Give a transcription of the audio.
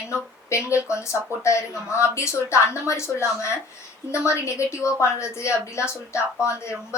இன்னும் பெண்களுக்கு வந்து சப்போர்ட்டாக இருங்கம்மா அப்படின்னு சொல்லிட்டு அந்த மாதிரி சொல்லாமல் இந்த மாதிரி நெகட்டிவாக பண்ணுறது அப்படிலாம் சொல்லிட்டு அப்பா வந்து ரொம்ப.